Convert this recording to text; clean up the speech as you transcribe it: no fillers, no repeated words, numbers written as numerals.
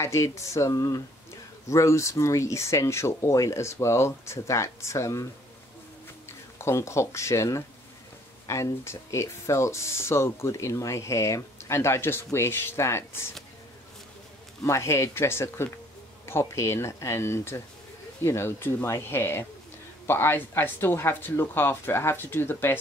Added some rosemary essential oil as well to that concoction, and it felt so good in my hair. And I just wish that my hairdresser could pop in and, you know, do my hair. But I still have to look after it. I have to do the best.